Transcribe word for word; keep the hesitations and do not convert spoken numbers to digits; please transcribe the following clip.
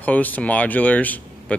Opposed to modulars, but